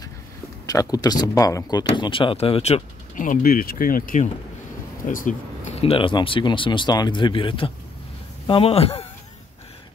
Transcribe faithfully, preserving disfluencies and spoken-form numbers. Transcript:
Чак утре се бавлям, което означава тая вечер на биричка и на кино. Не да знам, сигурно са ми останали две бирета. Ама...